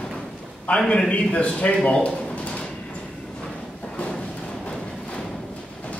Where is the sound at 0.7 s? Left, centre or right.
Left.